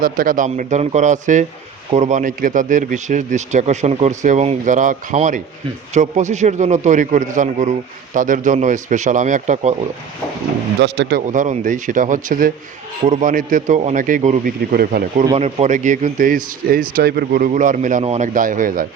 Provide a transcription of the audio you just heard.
টাকা দাম নির্ধারণ করা আছে। কোরবানি ক্রেতাদের বিশেষ দৃষ্টি আকর্ষণ করছে এবং যারা খামারি 25-এর জন্য তৈরি করতে চান গরু, তাদের জন্য স্পেশাল। আমি একটা জাস্ট একটা উদাহরণ দিই, সেটা হচ্ছে যে কোরবানিতে তো অনেকেই গরু বিক্রি করে ফেলে, কোরবানির পরে গিয়ে কিন্তু এই টাইপের গরুগুলো আর মেলানো অনেক দায় হয়ে যায়।